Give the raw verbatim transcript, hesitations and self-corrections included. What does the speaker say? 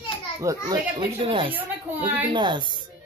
Look, look, look at the mess. Look at the mess.